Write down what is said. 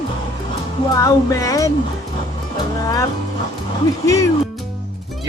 Wow, man! Sarap! Woohoo!